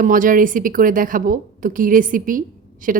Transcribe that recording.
মজার রেসিপি করে দেখাবো। তো কি রেসিপি সেটা